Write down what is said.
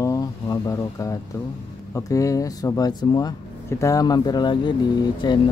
Wabarakatuh. Oke sobat semua, kita mampir lagi di channel.